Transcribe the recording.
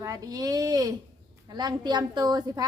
วัสดี กำลังเตรียมตัวสิพา